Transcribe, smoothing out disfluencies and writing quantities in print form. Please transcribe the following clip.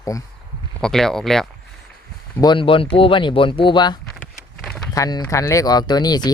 ผม ออกแล้วออกแล้ว บนปูป่ะนี่บนปูป่ะ คันเลขออกตัวนี้สิ